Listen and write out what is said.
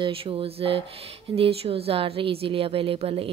Shoes. These shoes are easily available.